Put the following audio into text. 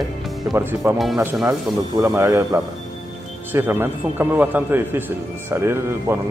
Que participamos en un nacional donde obtuve la medalla de plata. Sí, realmente fue un cambio bastante difícil. Salir, bueno,